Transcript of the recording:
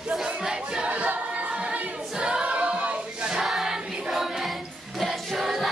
So let your light so shine before men. Let your